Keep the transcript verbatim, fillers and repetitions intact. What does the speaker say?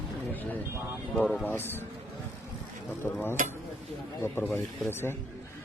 এই যে বড় মাছ, কাতল মাছ গফর ভাই করেছে।